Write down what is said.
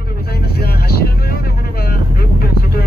でございますが、柱のようなものが6本外。